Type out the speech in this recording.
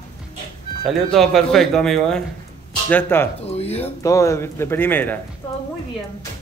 Salió todo perfecto, amigo, ¿eh? Ya está. ¿Todo bien? Todo de primera. Todo muy bien.